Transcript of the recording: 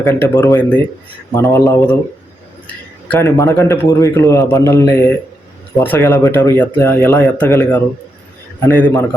కంటే బరువైంది, మన వల్ల అవ్వదు. కానీ మనకంటే పూర్వీకులు ఆ బండల్ని వరుసగా ఎలా పెట్టారు, ఎలా ఎత్తగలిగారు అనేది మనకు.